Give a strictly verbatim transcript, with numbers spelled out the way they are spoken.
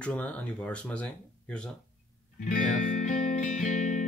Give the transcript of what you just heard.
इन्ट्रोमा अनि भर्समा चाहिँ यो छ। एफ।